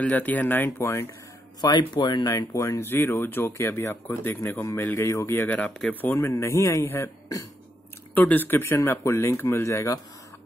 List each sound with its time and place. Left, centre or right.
0.0 s speech: left
1.6 s speech: left
2.3 s speech: left
2.9 s speech: left
5.6 s speech: centre
6.3 s speech: left
8.1 s speech: left